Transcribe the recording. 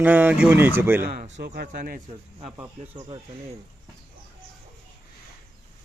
घेऊन यायचे बैल. हां, स्वखर्चाने यायचं, आपापल्या स्वखर्चाने यायचं.